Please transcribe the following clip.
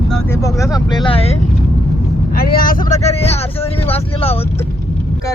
ते बोगदा संपलेला आहे आणि अशा प्रकारे हर्षद आणि मी वाचलेलो आहोत.